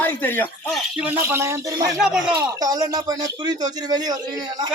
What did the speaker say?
யாருக்கு தெரியும்? இவன் என்ன பண்ண தெரியுமா? என்ன பண்றான்? காலைல என்ன பண்ண, துணி துவச்சிட்டு வெளியே வந்து.